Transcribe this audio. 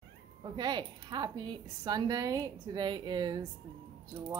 Okay, happy Sunday. Today is July.